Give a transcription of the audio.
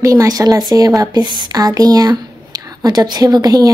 भी माशाल्लाह से वापस आ गई हैं और जब से वो गई हैं।